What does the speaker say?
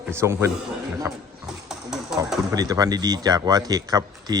ไปส่งเพิ่นนะครับ ขอบคุณผลิตภัณฑ์ดีๆจากวาเทคครับที่